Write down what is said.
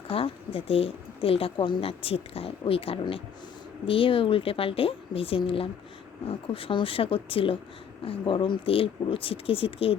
যাতে তেলটা কম না ছিটকায় ওই কারণে। দিয়ে উল্টে পাল্টে ভেজে নিলাম। খুব সমস্যা করছিল, গরম তেল পুরো ছিটকে ছিটকে।